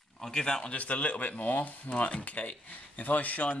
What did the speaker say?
I'll give that one just a little bit more. Right, okay. If I shine